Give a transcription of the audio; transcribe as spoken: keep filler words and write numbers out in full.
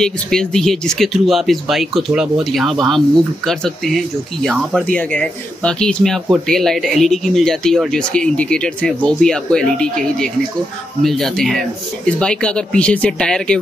एक स्पेस दी है जिसके थ्रू आप इस बाइक को थोड़ा बहुत यहाँ वहाँ मूव कर सकते हैं, जो कि यहाँ पर दिया गया है। बाकी इसमें आपको tail light L E D की मिल जाती है और जो इसके इंडिकेटर्स हैं वो भी आपको L E D के ही देखने को मिल जाते हैं। इस बाइक का अगर पीछे से टायर के।